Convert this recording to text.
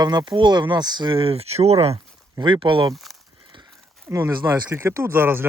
На поле в нас вчора випало, ну, не знаю, скільки тут, зараз.